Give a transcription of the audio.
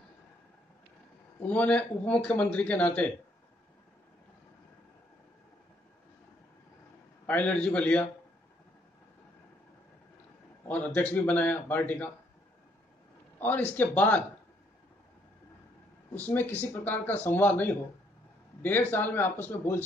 उन्होंने उप मुख्यमंत्री के नाते पायलट जी को लिया और अध्यक्ष भी बनाया पार्टी का, और इसके बाद उसमें किसी प्रकार का संवाद नहीं हो, 1.5 साल में आपस में बोल।